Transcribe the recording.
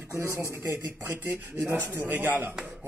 Connaissance qui t'a été prêtée et dont tu te régales.